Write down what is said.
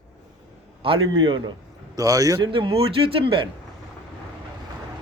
Alüminyonu. Daha iyi. Şimdi mucitim ben.